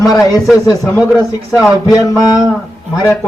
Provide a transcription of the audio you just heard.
અમારા એસએસએ સમગ્ર શિક્ષા અભિયાનમાં મારે.